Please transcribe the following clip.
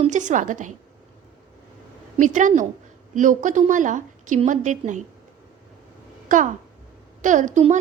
तुमचे स्वागत आहे. मित्रांनो, लोक तुम्हाला किंमत देत नाही का? तर तुम्हाला.